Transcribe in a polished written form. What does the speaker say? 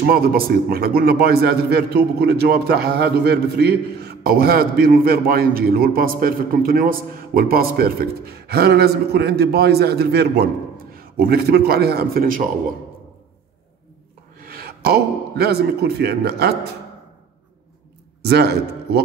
ماضي بسيط، ما إحنا قلنا by زائد ال verb 2 بكون الجواب تاعها had و verb 3، أو had been وال verb ing اللي هو ال past perfect continuous وال past perfect. هنا لازم يكون عندي by زائد ال verb 1، وبنكتب لكم عليها أمثلة ان شاء الله. أو لازم يكون في عندنا at زائد.